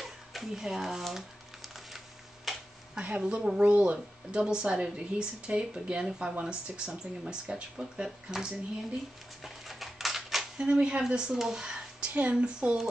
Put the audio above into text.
I have a little roll of double-sided adhesive tape. Again, if I want to stick something in my sketchbook, that comes in handy. And then we have this little tin full